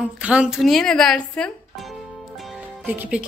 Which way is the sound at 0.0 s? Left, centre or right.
Right.